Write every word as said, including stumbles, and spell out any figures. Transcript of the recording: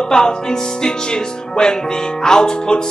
About in stitches when the output.